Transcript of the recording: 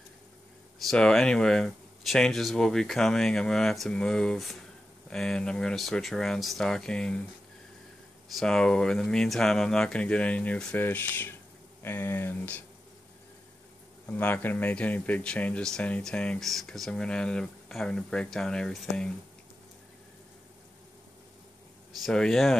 So anyway, changes will be coming. I'm going to have to move, and I'm going to switch around stocking. So in the meantime, I'm not going to get any new fish, and I'm not going to make any big changes to any tanks because I'm going to end up having to break down everything. So yeah.